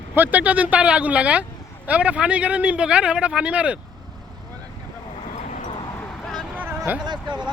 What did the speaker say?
প্রত্যেকটা দিন তার আগুন লাগায়। এবারে ফানি করে নিম্ব গান, এবারে ফানি মারে। হ্যাঁ?